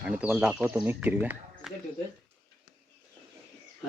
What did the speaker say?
आणि तुम्हाला दाखवतो मी किरव्या.